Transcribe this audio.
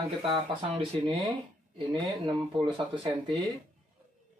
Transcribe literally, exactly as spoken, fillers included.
Kita pasang di sini, ini enam puluh satu sentimeter.